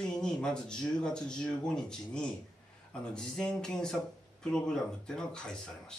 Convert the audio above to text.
いにまず10月15日に事前検査プログラムっていうのが開始されました。